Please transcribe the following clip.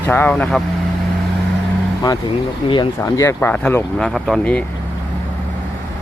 เช้านะครับ มาถึงโรงเรียนสามแยกป่าถล่มนะครับ ตอนนี้